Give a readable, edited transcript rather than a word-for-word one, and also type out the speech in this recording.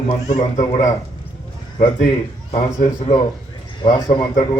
మంత్రులంతా కూడా ప్రతి కాన్స్టిట్యున్సీలో రాష్ట్రం అంతటా.